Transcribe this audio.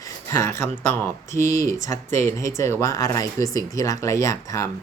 หาคำตอบที่ชัดเจนให้เจอว่าอะไรคือสิ่งที่รักและอยากทำ